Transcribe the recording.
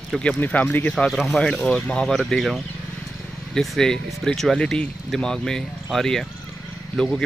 क्योंकि अपनी फैमिली के साथ रामायण और महाभारत देख रहा हूँ, जिससे स्पिरिचुअलिटी दिमाग में आ रही है। लोगों के।